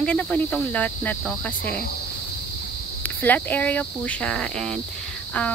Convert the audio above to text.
Ang ganda po nitong lot na to kasi flat area po siya and